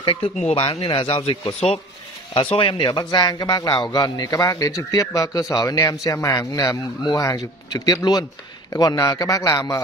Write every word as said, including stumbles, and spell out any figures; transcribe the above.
Cách thức mua bán như là giao dịch của shop. Ở shop em thì ở Bắc Giang, các bác nào gần thì các bác đến trực tiếp cơ sở bên em xem hàng cũng là mua hàng trực, trực tiếp luôn. Còn các bác làm.